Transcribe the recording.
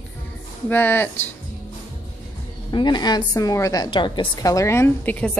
But I'm gonna add some more of that darkest color in because